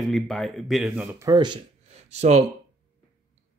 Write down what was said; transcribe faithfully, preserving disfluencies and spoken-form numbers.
By bit another person. So.